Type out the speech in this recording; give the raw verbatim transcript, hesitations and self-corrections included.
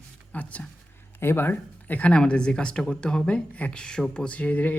আচ্ছা, এবার এখানে আমাদের যে কাজটা করতে হবে, একশো পঁচিশ।